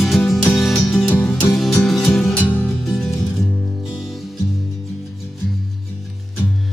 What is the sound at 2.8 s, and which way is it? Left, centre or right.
Music, centre.